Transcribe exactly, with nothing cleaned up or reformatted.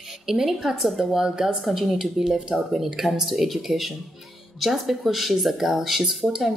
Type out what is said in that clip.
In many parts of the world, girls continue to be left out when it comes to education. Just because she's a girl, she's four times.